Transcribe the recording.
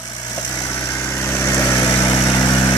(no speech)